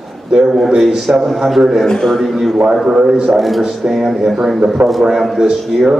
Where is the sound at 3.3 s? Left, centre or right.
Centre.